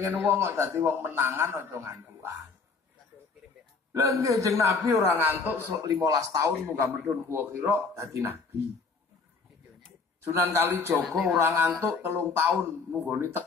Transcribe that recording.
Pengen wong kok dadi wong menangan aja ngantukan. Lah nggih, Kanjeng Nabi ora ngantuk 15 tahun munggah medhun Gua Hira dadi nabi. Sunan Kalijaga ora ngantuk 3 tahun nunggoni.